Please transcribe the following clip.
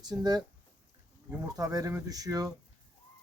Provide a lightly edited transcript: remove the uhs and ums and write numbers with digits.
İçinde yumurta verimi düşüyor.